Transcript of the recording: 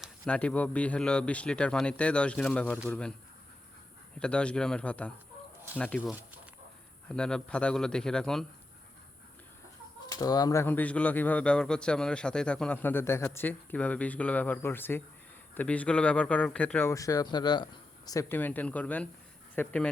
Nativo হলো 20 litre পানিতে 10 গ্রাম ব্যবহার করবেন। এটা 10 গ্রামের পাতা নাটিভো। আপনারা পাতাগুলো দেখে রাখুন। তো আমরা এখন বিষগুলো কীভাবে ব্যবহার করছি আপনারা সাথেই থাকুন, আপনাদের দেখাচ্ছি কীভাবে বিষগুলো ব্যবহার করছি। তো বিষগুলো ব্যবহার করার ক্ষেত্রে অবশ্যই আপনারা সেফটি মেনটেন করবেন। সেফটি।